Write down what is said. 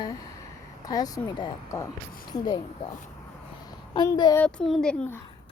가였습니다. 약간 풍뎅이가. 안돼, 풍뎅아.